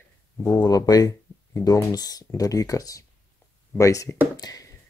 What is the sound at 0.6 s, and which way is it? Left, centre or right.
Speech, left.